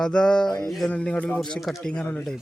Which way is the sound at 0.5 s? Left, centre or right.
Centre.